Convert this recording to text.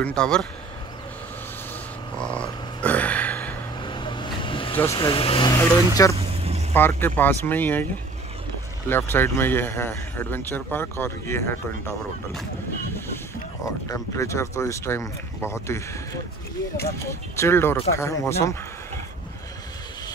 Tower और just adventure park के पास में ही है ये। लेफ्ट साइड में ये है एडवेंचर पार्क और ये है twin tower hotel. और टेम्परेचर तो इस टाइम बहुत ही चिल्ड हो रखा है मौसम।